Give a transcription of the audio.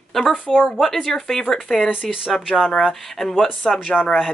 Number 4, what is your favorite fantasy subgenre and what subgenre have